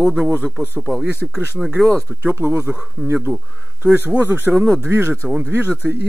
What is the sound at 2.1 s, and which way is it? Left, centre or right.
Speech, right.